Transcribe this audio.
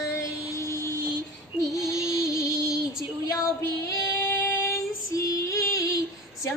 你就要变心。